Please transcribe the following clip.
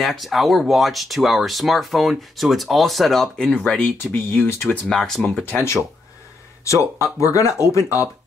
Connect our watch to our smartphone so it's all set up and ready to be used to its maximum potential. So we're going to open up